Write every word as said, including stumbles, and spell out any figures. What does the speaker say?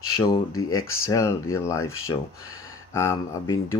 Show, the Excel Your Life Show. Um, I've been doing.